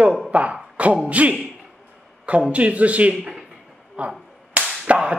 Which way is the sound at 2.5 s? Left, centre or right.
Right.